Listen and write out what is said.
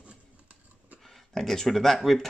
That gets rid of that rib